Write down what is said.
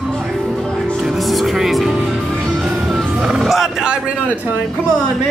Dude, this is crazy. I ran out of time. Come on, man.